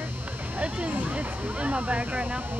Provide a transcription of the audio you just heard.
It's in my bag right now.